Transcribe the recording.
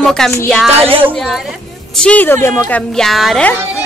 Cambiare. Ci dobbiamo cambiare.